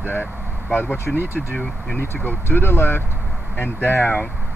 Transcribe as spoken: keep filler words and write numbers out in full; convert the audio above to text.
That. But what you need to do, you need to go to the left and down.